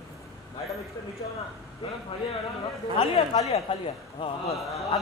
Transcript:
Madam, इकडे नीचे ना. खाली आहे, खाली आहे, खाली आहे. हाँ, बस.